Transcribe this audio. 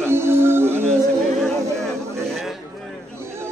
Bwana asifiwe.